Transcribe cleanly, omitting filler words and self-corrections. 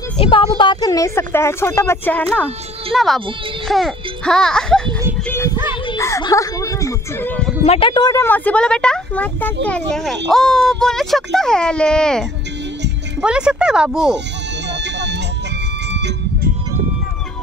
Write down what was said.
ये बाबू बात कर नहीं सकता है, छोटा बच्चा है ना, ना बाबू? हाँ। हाँ। मटर तोड़ रहे मौसी, बोलो बेटा। मटर तोड़ रहे हैं। ओ बोलने सकता है, ले बोलने सकता है बाबू।